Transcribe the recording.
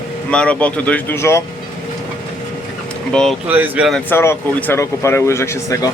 Ma roboty dość dużo, bo tutaj jest zbierane co roku i co roku parę łyżek się z tego.